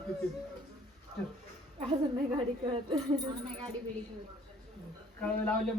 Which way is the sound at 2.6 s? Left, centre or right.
Centre.